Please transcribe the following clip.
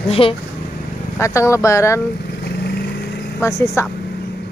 Nih, kacang lebaran masih sak.